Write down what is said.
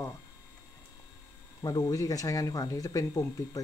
มาดูวิธีการใช้งานดีกว่าที่จะเป็นปุ่มปิดเปิด